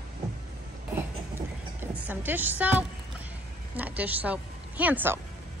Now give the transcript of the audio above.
Get some dish soap. Not dish soap, hand soap.